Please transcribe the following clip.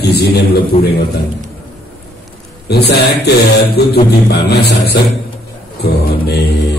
Gizine mlebu ning weteng. Wis saged kudu dipangan sak segone.